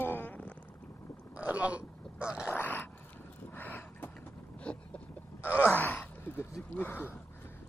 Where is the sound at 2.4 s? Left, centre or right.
Left.